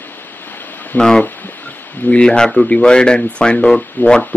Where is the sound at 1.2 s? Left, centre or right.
Left.